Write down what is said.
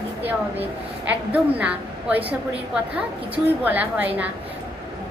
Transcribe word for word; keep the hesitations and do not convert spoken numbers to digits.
দিতে হবে, একদম না। পয়সা কড়ির কথা কিছুই বলা হয় না।